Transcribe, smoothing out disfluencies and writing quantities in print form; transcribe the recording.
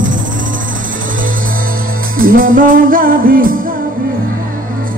ননগাবি।